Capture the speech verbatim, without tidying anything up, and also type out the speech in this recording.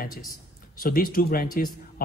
Branches. So these two branches are.